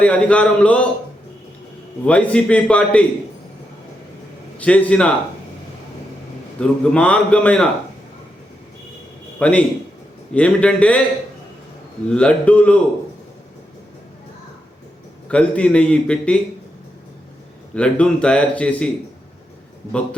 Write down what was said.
అధికారంలో YCP party చేసిన దుర్మార్గమైన పని ఏమిటంటే, లడ్డూలు కల్తీ నెయ్యి పెట్టి లడ్డూను తయారు చేసి భక్తులు.